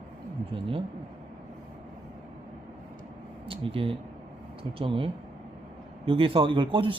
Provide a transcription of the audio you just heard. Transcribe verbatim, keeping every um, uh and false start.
잠시만요. 이게 설정을 여기서 이걸 꺼주시.